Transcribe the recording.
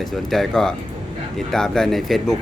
สนใจก็ ติดตามได้ใน Facebook.